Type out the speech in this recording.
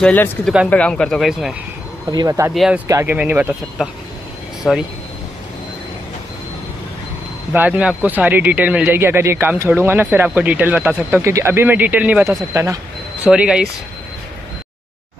Jewellers की दुकान पर काम करता हूँ गाइस मैं। अब ये बता दिया, उसके आगे मैं नहीं बता सकता, सॉरी। बाद में आपको सारी डिटेल मिल जाएगी। अगर ये काम छोड़ूंगा ना फिर आपको डिटेल बता सकता हूँ, क्योंकि अभी मैं डिटेल नहीं बता सकता ना, सॉरी गाइस।